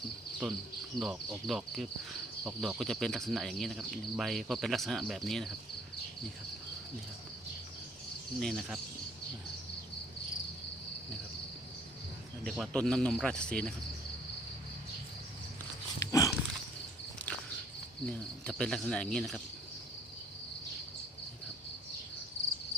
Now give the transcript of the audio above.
ต้นดอกออกดอกคือ ออกดอกก็จะเป็นลักษณะอย่างนี้นะครับ ใบก็เป็นลักษณะแบบนี้นะครับ นี่ครับนี่ครับ นี่นะครับ นะครับ เรียกว่าต้นน้ำนมราชสีห์นะครับ เนี่ยจะเป็นลักษณะอย่างนี้นะครับ